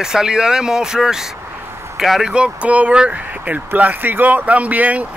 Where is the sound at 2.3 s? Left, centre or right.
Centre.